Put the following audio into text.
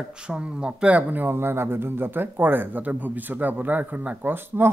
মতে আপুনি অনলাইন আবেদন যাতে কৰে, যাতে ভৱিষ্যতে আপোনাৰ এখন নাকচ নহয়।